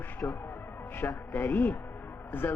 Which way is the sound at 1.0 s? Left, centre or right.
Left.